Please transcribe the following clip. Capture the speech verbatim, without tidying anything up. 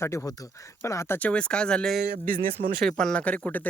होतं. पण आताच्या वेळेस काय झालं आहे, बिझनेस म्हणून शेळीपालनाकडे कुठेतरी.